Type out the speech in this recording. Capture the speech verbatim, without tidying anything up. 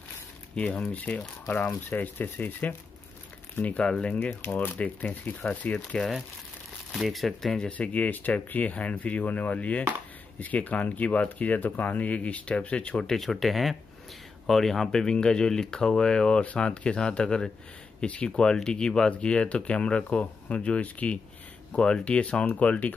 ये हम इसे आराम से आहिस्ते से इसे निकाल लेंगे और देखते हैं इसकी खासियत क्या है। देख सकते हैं जैसे कि ये इस टाइप की हैंड फ्री होने वाली है। इसके कान की बात की जाए तो कान ये इस टाइप से छोटे छोटे हैं और यहाँ पे विंगा जो लिखा हुआ है। और साथ के साथ अगर इसकी क्वालिटी की बात की जाए तो कैमरा को जो इसकी क्वालिटी है, साउंड क्वालिटी।